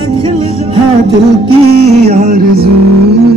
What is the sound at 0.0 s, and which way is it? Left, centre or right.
Music, centre.